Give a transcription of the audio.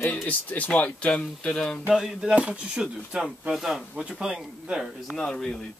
It's more like dum da dum. No, that's what you should do. Dum, ba dum. What you're playing there is not really.